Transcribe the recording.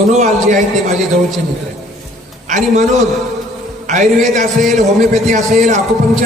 सोनोवाल जे आहेत ते माझे जवळचे मित्र आहेत. आणि म्हणून आयुर्वेद असेल, होमिओपॅथी असेल, अकुपंक्चर.